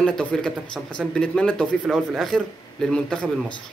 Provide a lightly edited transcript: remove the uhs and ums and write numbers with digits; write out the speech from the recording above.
التوفيق لكابتن حسام حسن، بنتمنى التوفيق في الأول في الآخر للمنتخب المصري.